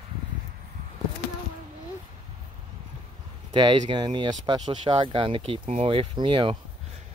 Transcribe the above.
You know where it is? Daddy's gonna need a special shotgun to keep him away from you.